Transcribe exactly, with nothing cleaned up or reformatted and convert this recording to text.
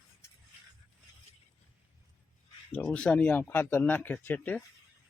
ઉષાની આમ ખાતર નાખે છેટે.